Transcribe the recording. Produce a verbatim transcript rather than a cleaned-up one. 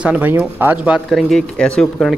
किसान भाइयों, आज बात करेंगे एक ऐसे उपकरण।